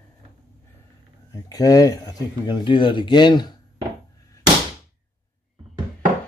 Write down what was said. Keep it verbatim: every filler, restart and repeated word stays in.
Okay, I think we're gonna do that again.